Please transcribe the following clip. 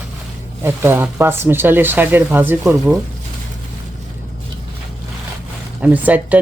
একটা পাঁচমিশালি শাকের ভাজি করব। আমি চারটা।